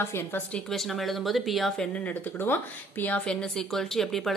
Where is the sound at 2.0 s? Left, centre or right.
Left.